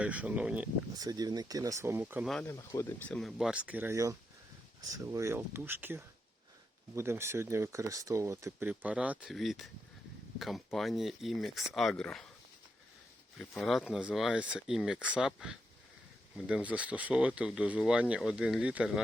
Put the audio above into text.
Шановні садівники, на своєму каналі. Знаходимося ми, Барський район, село Ялтушків. Будемо сьогодні використовувати препарат від компанії Imex Agro. Препарат називається Imexap. Будемо застосовувати в дозуванні 1 літр на